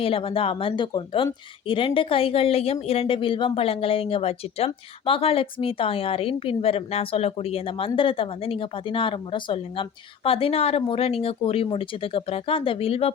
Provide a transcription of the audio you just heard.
மேலே வந்து அமர்ந்து கொண்டு இரண்டு கைகள்லையும் இரண்டு வில்வம் பழங்களை நீங்கள் வச்சுட்டு மகாலட்சுமி தாயாரின் பின்வரும் நான் சொல்லக்கூடிய இந்த மந்திரத்தை வந்து நீங்கள் 16 முறை சொல்லுங்கள். 16 முறை நீங்கள் கூறி முடிச்சதுக்கு பிறகு அந்த வில்வ